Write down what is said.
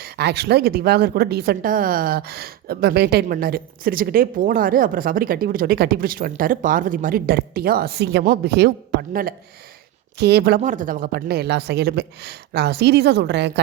ஆக்சுவலாக இங்கே திவாகர் கூட டீசெண்டாக மெயின்டைன் பண்ணார், சிரிச்சுக்கிட்டே போனார். அப்புறம் சபரி கட்டி பிடிச்சோடனே கட்டி பிடிச்சிட்டு வந்துட்டார். பார்வதி மாதிரி டர்ட்டியாக அசிங்கமாக பிஹேவ் பண்ணலை. கேவலமாக இருந்தது அவங்க பண்ண எல்லா செயலுமே. நான் சீரியஸாக சொல்கிறேன்.